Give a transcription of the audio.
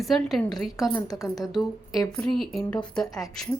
Result and recall ಅಂತಕ್ಕಂಥದ್ದು every end of the action.